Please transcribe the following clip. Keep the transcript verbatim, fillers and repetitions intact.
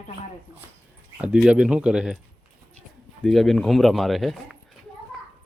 આ દિવ્યાબેન શું કરે છે? દિવ્યાબેન ઘૂમરા મારે છે.